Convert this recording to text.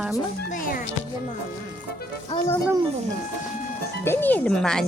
Mı? Beğendim ama. Alalım bunu. Deneyelim mi anne?